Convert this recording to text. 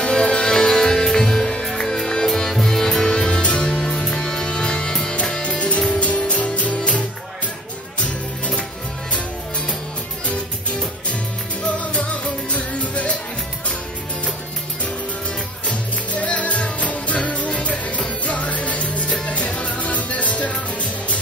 Oh, Ruby. Yeah, I'm moving blind. Let's get the hell out of this town.